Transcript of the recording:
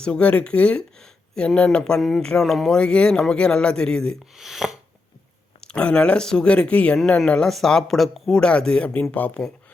சுகருக்கு என்னென்ன பண்ணுறோம் நமக்கே நல்லா தெரியுது. அதனால் சுகருக்கு என்னென்னலாம் சாப்பிடக்கூடாது அப்படின்னு பார்ப்போம்.